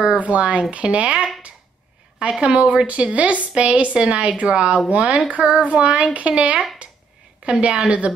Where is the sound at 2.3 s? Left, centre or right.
Centre.